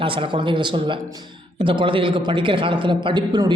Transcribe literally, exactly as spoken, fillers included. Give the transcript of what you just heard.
நான் சில குழந்தைகளை சொல்லுவேன், இந்த குழந்தைகளுக்கு படிக்கிற காலத்தில் படிப்பினுடைய.